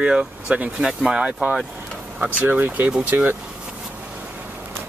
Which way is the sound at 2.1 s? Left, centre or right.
Right.